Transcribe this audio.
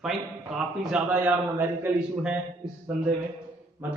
Fine, काफी ज्यादा यार न्यूमेरिकल इशू है इस बंदे में।